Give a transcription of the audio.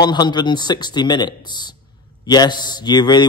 160 minutes. Yes, you really